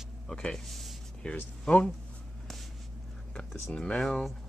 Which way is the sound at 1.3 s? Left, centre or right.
Left.